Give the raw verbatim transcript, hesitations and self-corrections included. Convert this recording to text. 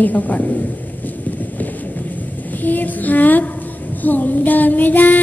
เขาก่อน พี่ครับ ผมเดินไม่ได้